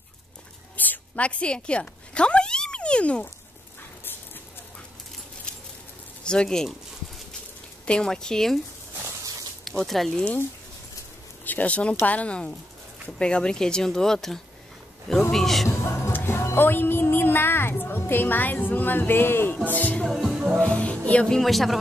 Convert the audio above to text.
Maxi, aqui, ó. Calma aí, menino! Joguei. Tem uma aqui, outra ali. Acho que o cachorro não para, não. Vou pegar o brinquedinho do outro. Virou bicho. Oi, meninas! Voltei mais uma vez. E eu vim mostrar pra